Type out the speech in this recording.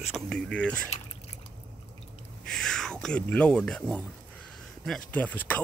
Just gonna do this. Good Lord, that woman. That stuff is cold.